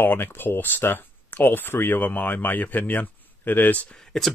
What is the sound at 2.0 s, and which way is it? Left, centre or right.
Speech, left.